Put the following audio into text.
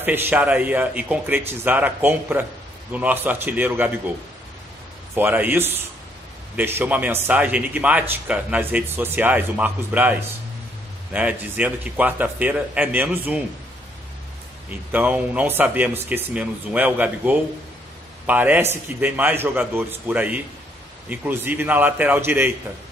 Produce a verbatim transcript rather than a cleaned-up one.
Fechar aí a, e concretizar a compra do nosso artilheiro Gabigol. Fora isso, deixou uma mensagem enigmática nas redes sociais, o Marcos Braz, né, dizendo que quarta-feira é menos um. Então não sabemos que esse menos um é o Gabigol. Parece que vem mais jogadores por aí, inclusive na lateral direita.